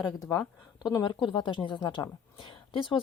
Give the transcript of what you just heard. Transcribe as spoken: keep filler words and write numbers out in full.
Dwa, to numerku dwa też nie zaznaczamy. This was